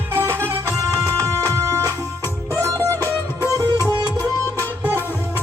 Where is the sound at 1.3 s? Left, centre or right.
Right.